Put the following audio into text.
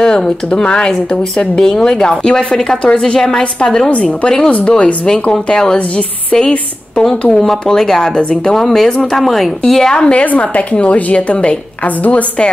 amo e tudo mais, então isso é bem legal. E o iPhone 14 já é mais padrãozinho. Porém, os dois vêm com telas de 6.1 polegadas, então é o mesmo tamanho. E é a mesma tecnologia também. As duas telas.